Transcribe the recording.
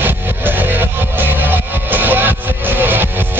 Ready.